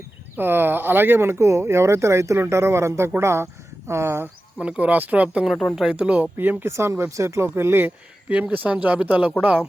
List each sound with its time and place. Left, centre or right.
0.3 s speech: right
4.6 s speech: right